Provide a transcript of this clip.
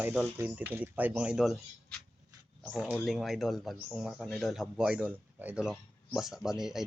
Idol, 2025 mga idol. Akong uling mga idol, bagong makan idol, habwa idol. Mga idol oh, basa ba ni.